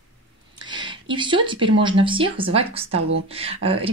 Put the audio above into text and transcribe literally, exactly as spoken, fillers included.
И все, теперь можно всех звать к столу.